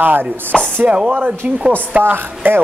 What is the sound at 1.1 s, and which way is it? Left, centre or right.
Speech, right.